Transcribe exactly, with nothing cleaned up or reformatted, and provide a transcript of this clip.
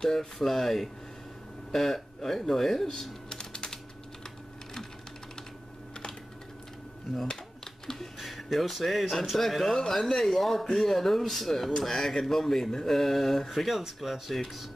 Butterfly. Eh, oi, no és? No. Ja ho sé, sense Altre cop? Anda ja, tia, no em... Ah, aquest bombin. Eh, Fica els clàssics.